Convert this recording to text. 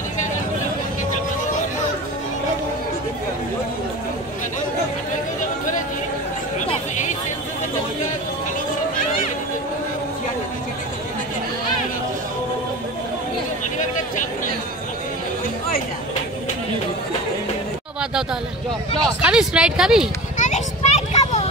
বাদ দাও তাহলে। খাবি স্প্রাইট? খাবি? আমি স্প্রাইট খাবো।